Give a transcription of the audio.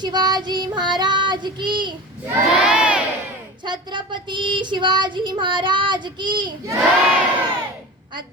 शिवाजी महाराज की, छत्रपती शिवाजी महाराज की.